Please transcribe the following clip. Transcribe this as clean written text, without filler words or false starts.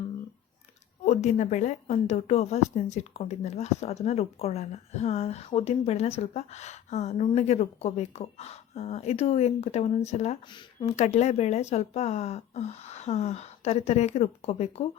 ಉದ್ದಿನ ಬೇಳೆ ಒಂದು 2 ಅವರ್ಸ್ ನೆನೆಸಿಟ್ಕೊಂಡಿದ್ನಲ್ವ, ಸೊ ಅದನ್ನು ರುಬ್ಕೊಳ್ಳೋಣ. ಉದ್ದಿನ ಬೇಳೆನ ಸ್ವಲ್ಪ ನುಣ್ಣಗೆ ರುಬ್ಕೋಬೇಕು. ಇದು ಏನು ಗೊತ್ತಾ, ಒಂದೊಂದು ಸಲ ಕಡಲೆಬೇಳೆ ಸ್ವಲ್ಪ ತರಿ ತರಿಯಾಗಿ ರುಬ್ಕೋಬೇಕು.